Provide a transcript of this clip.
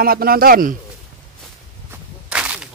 Selamat menonton.